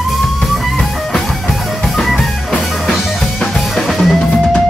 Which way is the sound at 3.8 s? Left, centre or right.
Centre.